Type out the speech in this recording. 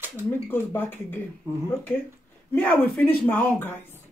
The meat goes back again. Okay. Me, I will finish my own, guys.